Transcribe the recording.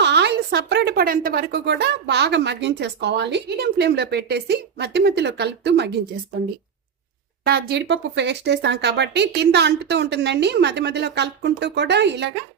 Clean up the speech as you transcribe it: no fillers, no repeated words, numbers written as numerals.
Oil separate పడేంత వరకు కూడా బాగా మగ్గించేసుకోవాలి. మీడియం ఫ్లేమ్లో పెట్టేసి మధ్య మధ్యలో కలుపుతూ మగ్గించేసుకోండి. జీడిపప్పు పేస్ట్ వేసాం కాబట్టి కింద అంటుతూ ఉంటుందండి. మధ్య మధ్యలో కలుపుకుంటూ కూడా ఇలాగా.